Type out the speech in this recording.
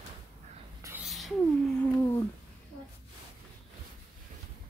Tu saoules. Ouais.